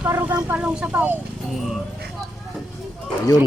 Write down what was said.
Parugang palong sabaw. Ayun.